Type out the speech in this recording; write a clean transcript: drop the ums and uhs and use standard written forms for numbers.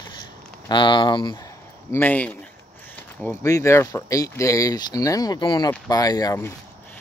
Maine. We'll be there for 8 days, and then we're going up by